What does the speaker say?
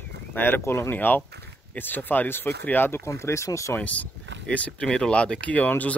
Na era colonial, esse chafariz foi criado com três funções. Esse primeiro lado aqui é onde os